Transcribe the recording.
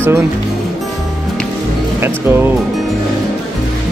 Soon. Let's go.